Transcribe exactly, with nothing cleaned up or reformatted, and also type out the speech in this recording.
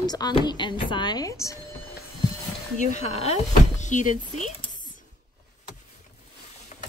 On the inside, you have heated seats.